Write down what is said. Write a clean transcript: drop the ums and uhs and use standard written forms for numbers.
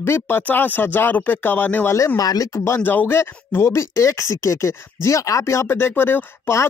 भी 50,000 रुपये कमाने वाले मालिक बन जाओगे, वो भी एक सिक्के के। जी हाँ, आप यहाँ पे देख पा रहे हो 5।